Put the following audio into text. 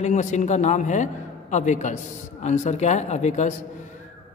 Machine का नाम है अबेकस। आंसर क्या है? अबेकस।